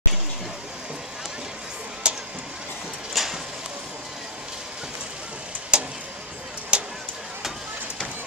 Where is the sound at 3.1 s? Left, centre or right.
Centre.